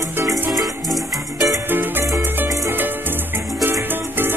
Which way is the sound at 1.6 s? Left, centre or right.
Right.